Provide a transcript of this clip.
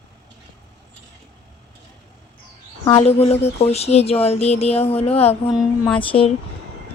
আলুগুলোকে কষিয়ে জল দিয়ে দেওয়া হলো। এখন মাছের।